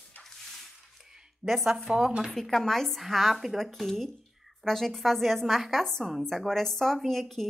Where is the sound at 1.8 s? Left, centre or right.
Centre.